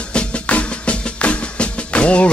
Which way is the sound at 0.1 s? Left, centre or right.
Left.